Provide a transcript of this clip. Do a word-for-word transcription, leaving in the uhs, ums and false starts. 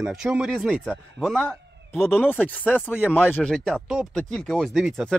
В чому різниця? Вона плодоносить все своє майже життя. Тобто тільки ось дивіться, це.